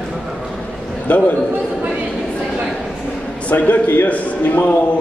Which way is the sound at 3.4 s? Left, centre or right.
Left.